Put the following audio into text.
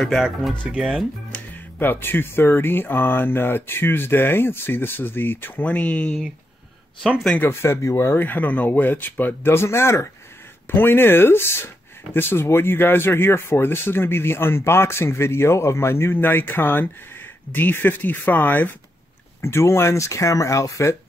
Back once again, about 2:30 on Tuesday. Let's see, this is the 20 something of February. I don't know which, but doesn't matter. Point is, this is what you guys are here for. This is going to be the unboxing video of my new Nikon D55 dual lens camera outfit.